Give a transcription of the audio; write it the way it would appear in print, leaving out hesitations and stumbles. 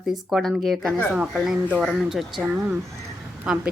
తీసుకోవడానికి కనీసం ఒకళ్ళని దూరం నుంచి వచ్చాము.